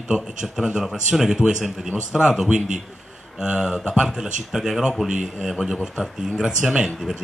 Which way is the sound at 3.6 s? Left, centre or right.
Centre.